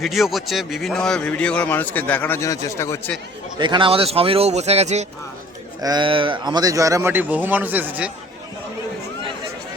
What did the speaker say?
Video করছে, বিভিন্নভাবে video করে মানুষকে দেখানোর জন্য চেষ্টা করছে। এখানে আমাদের স্বামীরও বসে গেছে। আমাদের জয়রামবাটির বহু মানুষ এসেছে।